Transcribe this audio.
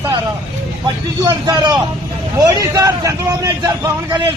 Sir పట్టించుకోండి sir. Modi sir, Chandrababu Naidu sir, Pawan Kalyan.